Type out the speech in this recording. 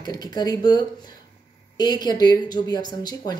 करके करीब 1 या 1.5 जो भी आप समझे।